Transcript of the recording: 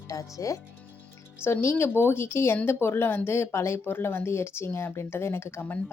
விட்டாச்சு. ஸோ நீங்கள் போகிக்கு எந்த பொருளை வந்து பழைய பொருளை வந்து எரிச்சிங்க அப்படின்றத எனக்கு கமெண்ட்.